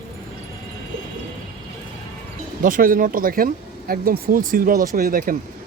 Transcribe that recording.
দর্শক, এই যে নটটা দেখেন, একদম ফুল সিলভার। দর্শক, এই যে দেখেন।